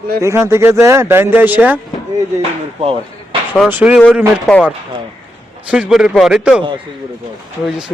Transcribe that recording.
এখান থেকে যে ডাইন দিয়ে এসে এই যে রুমের পাওয়ার, সরাসরি ওই রুমের পাওয়ার, হ্যাঁ, সুইচ বোর্ডের পাওয়ার, এই তো? হ্যাঁ, সুইচ বোর্ডের পাওয়ার। ওই যে।